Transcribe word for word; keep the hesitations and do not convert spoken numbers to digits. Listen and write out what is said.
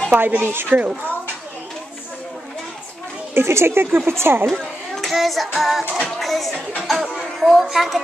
Five in each group. If you take that group of ten. Cause, uh, cause a whole pack of